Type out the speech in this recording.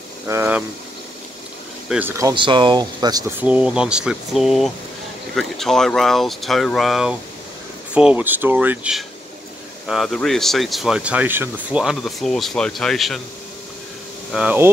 There's the console, that's the floor, non-slip floor. You've got your tie rails, tow rail, forward storage, the rear seats flotation, the floor under the floor's flotation. All